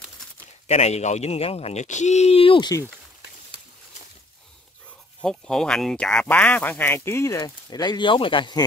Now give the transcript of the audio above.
Cái này rồi dính gắn hành nhỏ xíu xíu. Hút hổ hành chà bá khoảng 2 kg đây để lấy vốn này coi.